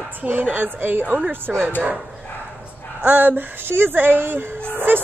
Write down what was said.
As a owner surrender. She is a